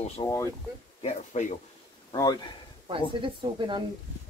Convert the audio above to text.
So I get a feel. Right. Right, so this has all been